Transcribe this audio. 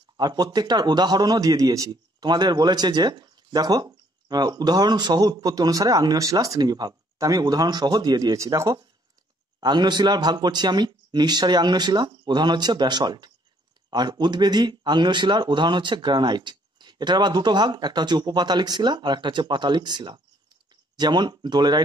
আর প্রত্যেকটার উদাহরণও দিয়ে দিয়েছি। তোমাদের বলেছে যে দেখো উদাহরণ সহ উৎপত্তি অনুসারে আগ্নেয় শিলার শ্রেণীবিভাগ, তা আমি উদাহরণ সহ দিয়ে দিয়েছি। দেখো আগ্নেয় শিলার ভাগ করছি আমি, নিঃসারী আগ্নেয় শিলা উদাহরণ হচ্ছে ব্যাসল্ট, আর উদ্বেদী আগ্নেয় শিলার উদাহরণ হচ্ছে গ্রানাইট। এটার আবার দুটো ভাগ, একটা হচ্ছে উপপাতালিক শিলা আর একটা হচ্ছে পাতালিক শিলা, যেমন ডোলেরাইট।